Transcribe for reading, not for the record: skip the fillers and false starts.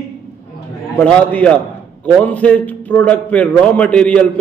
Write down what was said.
बढ़ा दिया। कौन से प्रोडक्ट पे? Raw material.